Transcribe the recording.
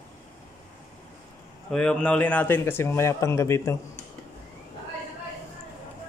So i-off na uli natin kasi mamaya pang gabi ito.